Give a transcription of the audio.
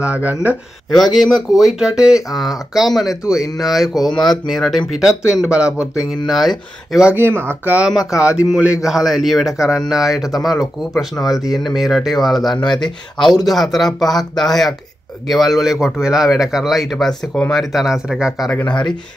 ගන්න. ඒ වගේම කුවයිට් රටේ අකාම නැතුව ඉන්න අය කොහොමත් මේ රටෙන් පිටත් වෙන්න බලාපොරොත්තු වෙන් ඉන්න අය, ඒ වගේම අකාම කාදිම් මොලේ ගහලා එළිය වැඩ කරන්න අයට තමයි ලොකු ප්‍රශ්නවල් තියෙන්නේ මේ රටේ. ඔයාලා දන්නවා ඇති අවුරුදු 4ක් 5ක් 10ක් ගෙවල් වල කොටු වෙලා වැඩ කරලා ඊට පස්සේ කොහොම හරි තනාසර එකක් අරගෙන හරි.